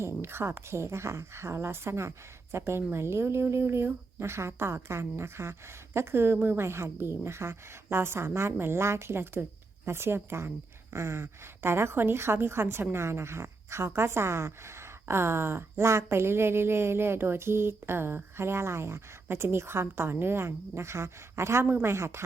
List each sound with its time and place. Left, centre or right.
0.0 s a woman's voice: right